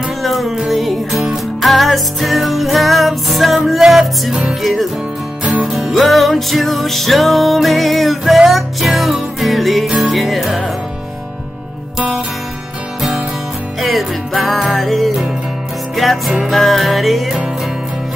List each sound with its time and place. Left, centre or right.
0.2 s music: centre
13.7 s music: centre